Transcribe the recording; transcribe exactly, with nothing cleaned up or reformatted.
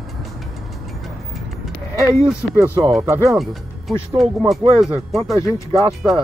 É isso, pessoal, tá vendo? Custou alguma coisa? Quanta gente gasta?